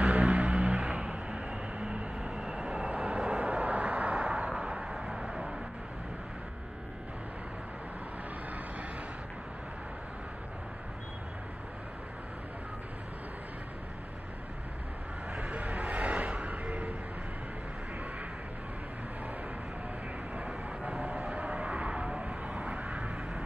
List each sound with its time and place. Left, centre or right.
0.1 s a sound: right
2.1 s vehicle: centre
15.3 s vehicle: right
20.3 s vehicle: right